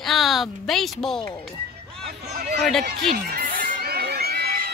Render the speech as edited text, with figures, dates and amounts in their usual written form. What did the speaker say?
Baseball for the kids.